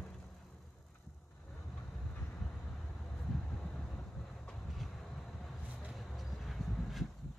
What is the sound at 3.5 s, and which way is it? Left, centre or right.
Vehicle, centre.